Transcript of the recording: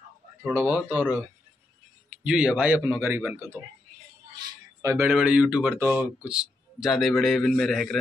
थोड़ा बहुत। और यूँ ही है भाई अपनों गरीबन का तो। और बड़े बड़े यूट्यूबर तो कुछ ज़्यादा ही बड़े इनमें रह कर।